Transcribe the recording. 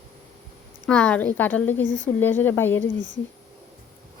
আর এই কাঁঠালটা কিছু চুল্লি আসলে বাইরে দিছি।